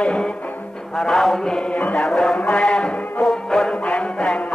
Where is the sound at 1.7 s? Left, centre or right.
Left.